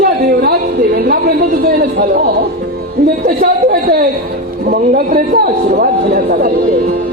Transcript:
देवराज देवेंद्रापर्यंत तुझं येणं झालं. नित्यशास्त्र येते मंगलत्रेचा आशीर्वाद घेण्यासाठी.